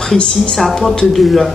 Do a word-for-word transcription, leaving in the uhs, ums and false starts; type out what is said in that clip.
Précis, ça apporte de la,